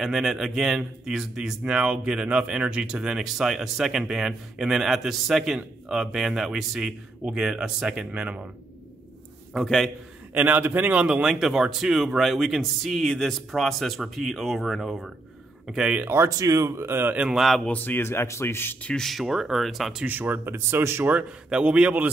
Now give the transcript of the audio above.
And then it, again, these now get enough energy to then excite a second band. And then at this second band that we see, we'll get a second minimum. Okay, and now depending on the length of our tube, right, we can see this process repeat over and over. Okay, our tube in lab we'll see is actually too short, or it's not too short, but it's so short that we'll be able to